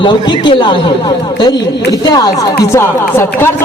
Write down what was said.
लौकिक केला आहे. तरी इथे आज तिचा सत्कार.